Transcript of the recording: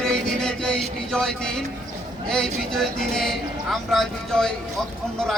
এই দিনে যে বিজয় দিন, এই বিজয় দিনে আমরা বিজয় অক্ষুণ্ণ।